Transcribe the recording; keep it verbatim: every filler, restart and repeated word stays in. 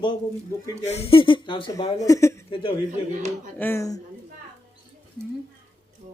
บ่บ่บ่เกรงใจตามสบายเลยแค่เจ้าเห็นเรียกเห็น เออ อืม